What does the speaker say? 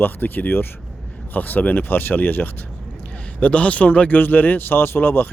Baktı ki diyor, kalksa beni parçalayacaktı. Ve daha sonra gözleri sağa sola bakıyor.